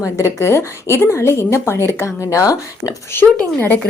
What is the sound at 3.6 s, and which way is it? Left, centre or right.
Speech, left.